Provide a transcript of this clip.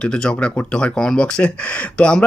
ঝগড়া করতে হয় কমেন্ট বক্সে। তো আমরা।